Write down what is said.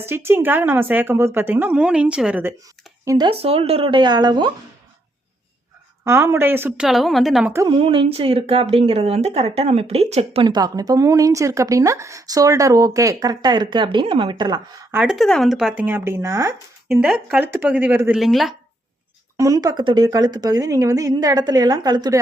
ஸ்டிச்சிங்காக நம்ம சேர்க்கும் போது பார்த்தீங்கன்னா 3 இன்ச் வருது. இந்த ஷோல்டருடைய அளவும் ஆமுடைய சுற்றளவும் வந்து நமக்கு 3 இன்ச்சு இருக்குது அப்படிங்கிறது வந்து கரெக்டாக நம்ம இப்படி செக் பண்ணி பார்க்கணும். இப்போ 3 இன்ச் இருக்குது அப்படின்னா ஷோல்டர் ஓகே, கரெக்டாக இருக்குது அப்படின்னு நம்ம விட்டுறலாம். அடுத்ததாக வந்து பார்த்தீங்க அப்படின்னா இந்த கழுத்து பகுதி வருது இல்லைங்களா, முன்பக்கத்துடைய கழுத்து பகுதி. நீங்கள் வந்து இந்த இடத்துல எல்லாம் கழுத்துடைய